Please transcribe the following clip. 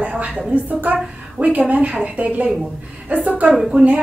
واحدة من السكر، وكمان هنحتاج ليمون. السكر ويكون ناعم.